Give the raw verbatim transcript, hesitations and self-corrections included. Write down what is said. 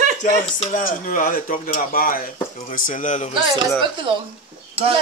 Tu as receleur. Tu nous as les tocs de là-bas, hein. Le receleur, le Non, il receleur. respecte l'homme.